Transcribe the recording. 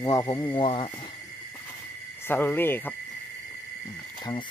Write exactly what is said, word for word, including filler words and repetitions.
งัวผมงัว ซาเล่ครับ ทั้ง